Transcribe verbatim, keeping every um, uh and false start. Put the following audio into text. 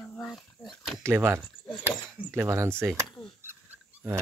Clever. Clever Hanse.